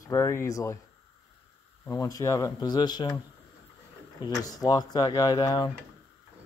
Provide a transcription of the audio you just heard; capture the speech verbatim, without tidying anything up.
Very easily. And once you have it in position, you just lock that guy down.